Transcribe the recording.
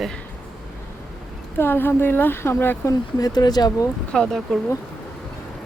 তো আলহামদুলিল্লাহ আমরা এখন ভেতরে যাব, খাওয়া দাওয়া করব।